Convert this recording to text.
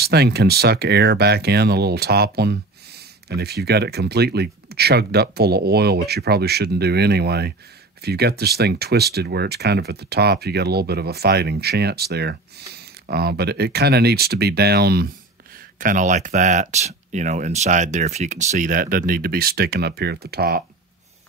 This thing can suck air back in, the little top one. And if you've got it completely chugged up full of oil, which you probably shouldn't do anyway, if you've got this thing twisted where it's kind of at the top, you got a little bit of a fighting chance there. But it kind of needs to be down kind of like that, you know, inside there, if you can see that. Doesn't need to be sticking up here at the top.